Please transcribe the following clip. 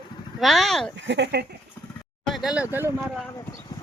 વાહ, ગલો ગલો મારો આવે છે.